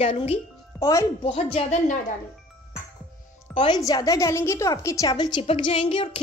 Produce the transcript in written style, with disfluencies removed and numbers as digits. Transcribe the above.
डालूंगी। ऑयल बहुत ज़्यादा ना डालें, ऑयल ज़्यादा डालेंगे तो आपके चावल चिपक जाएंगे और।